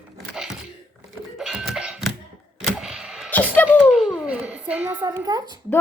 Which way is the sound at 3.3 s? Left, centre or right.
Left.